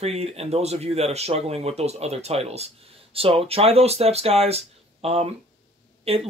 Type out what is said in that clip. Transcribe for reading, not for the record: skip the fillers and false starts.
Creed and those of you that are struggling with those other titles. So try those steps, guys. It